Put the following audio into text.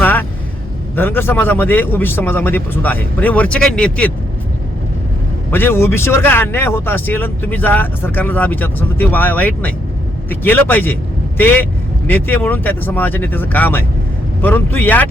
धनगर समाजामध्ये, ओबीसी समाजामध्ये सुद्धा आहे. पण हे वरचे काही नेते आहेत, म्हणजे ओबीसीवर काय अन्याय होत असेल आणि तुम्ही सरकारला जा विचारत असाल तर ते वाईट नाही, ते केलं पाहिजे. ते नेते म्हणून त्या त्या समाजाच्या नेत्याचं काम आहे. परंतु या